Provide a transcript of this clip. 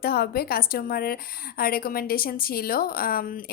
হবে, কাস্টমারের রেকমেন্ডেশন ছিল।